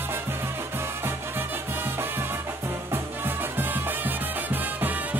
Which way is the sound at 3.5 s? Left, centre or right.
Right.